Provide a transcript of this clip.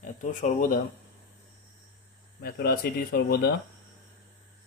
এত সর্বদা, এত রাশিটি সর্বদা।